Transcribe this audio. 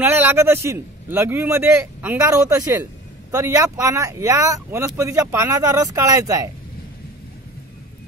उन्हाळ्या लागत असेल, लघवीमध्ये अंगार होत असेल तर या वनस्पतीच्या पानाचा रस काढायचा आहे.